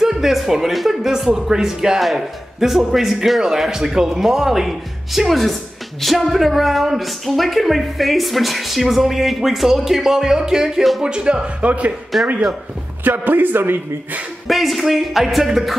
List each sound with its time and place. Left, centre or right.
0.0 s speech: centre; by 11.9 s right
12.1 s speech: centre
13.0 s speech: right
14.5 s speech: centre